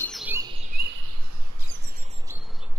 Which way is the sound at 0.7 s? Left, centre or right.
Right.